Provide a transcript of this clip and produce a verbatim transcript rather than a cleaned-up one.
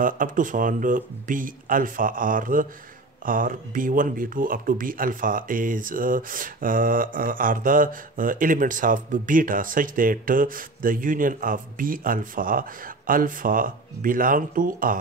Up to so on B alpha are R B one, B two up to B alpha is uh, uh, are the uh, elements of beta such that uh, the union of B alpha alpha belong to R.